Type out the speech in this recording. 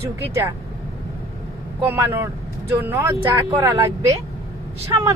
ঝুঁকিটা কমানোর জন্য যা করা লাগবে সামান্য।